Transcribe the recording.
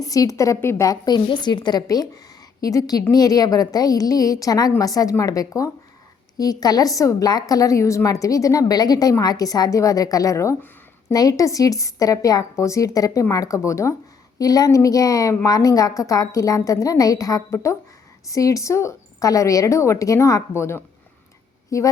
Seed therapy, back ಪೇಯ್ನ್ಗೆ seed therapy. ಇದು kidney area ಬರುತ್ತೆ. ಇಲ್ಲಿ ಚೆನ್ನಾಗಿ ಮಸಾಜ್ ಮಾಡಬೇಕು. ಈ colours black colour use ಮಾಡ್ತೀವಿ. ಇದನ್ನು ಬೆಳಗ್ಗೆ ಟೈಮ್ ಹಾಕಿ ಸಾಧ್ಯವಾದರೆ colour. Night seeds therapy ಹಾಕ್ಬೋದು, ಸೀಡ್ ಥೆರಪಿ ಮಾಡ್ಕೋಬೋದು. ಇಲ್ಲ ನಿಮಗೆ ಮಾರ್ನಿಂಗ್ ಹಾಕೋಕೆ ಹಾಕಿಲ್ಲ ಅಂತಂದರೆ ನೈಟ್ ಹಾಕ್ಬಿಟ್ಟು ಸೀಡ್ಸು ಕಲರು ಎರಡೂ ಒಟ್ಟಿಗೆನೂ ಹಾಕ್ಬೋದು. ಇವತ್ತು.